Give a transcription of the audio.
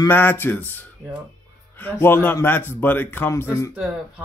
Matches. Yep. Well, not matches, but it comes in.